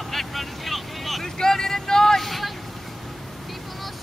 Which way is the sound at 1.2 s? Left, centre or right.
Centre.